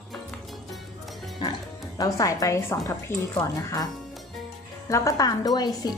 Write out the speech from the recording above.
เราใส่ไป 2 ทัพพีก่อนนะคะ แล้วก็ตามด้วยซี